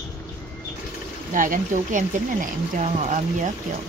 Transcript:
Rồi canh chua của em chín rồi nè, em cho ngò ôm vớt vô.